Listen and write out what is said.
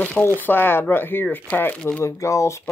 This whole side right here is packed with the gauze.